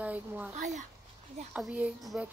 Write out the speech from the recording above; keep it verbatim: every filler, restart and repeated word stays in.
एक मार। अभी एक।